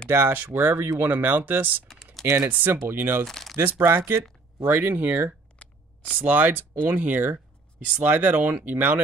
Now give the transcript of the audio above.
Dash, wherever you want to mount this. And it's simple, you know, this bracket right in here slides on here. You slide that on, you mount it.